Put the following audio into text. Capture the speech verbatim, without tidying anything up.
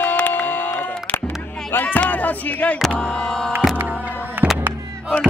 La hinchada sigue igual.